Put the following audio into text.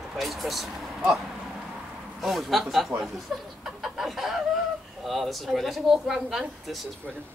Surprise, Chris. Ah, always one for surprises. Oh, this is brilliant. I should walk round then. This is brilliant.